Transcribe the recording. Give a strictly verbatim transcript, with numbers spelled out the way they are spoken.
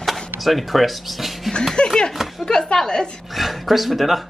It's only crisps. Yeah, we've got salad. Crisps for dinner.